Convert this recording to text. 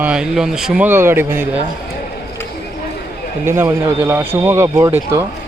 ಇಲ್ಲೊಂದು ಶಿವಮೊಗ್ಗ ಗಾಡಿ ಬಂದಿದೆ. ಎಲ್ಲಿಂದ ಬಂದಿದೆ ಗೊತ್ತಿಲ್ಲ, ಶಿವಮೊಗ್ಗ ಬೋರ್ಡ್ ಇತ್ತು.